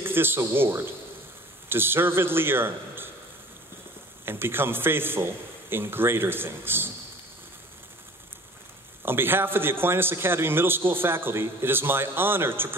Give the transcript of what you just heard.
This award, deservedly earned, and become faithful in greater things. On behalf of the Aquinas Academy Middle School faculty, it is my honor to